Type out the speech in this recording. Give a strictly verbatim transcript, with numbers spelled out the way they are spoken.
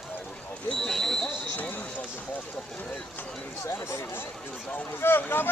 It, that changed like the past couple of days. I mean, Saturday it was, it was always.